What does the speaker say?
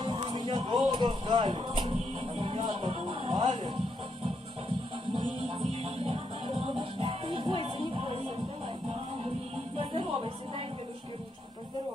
Вы меня долго ждали, а меня-то вы узнали? Не бойся, не бойся, давай. Поздоровайся, дай дедушке ручку, поздоровайся.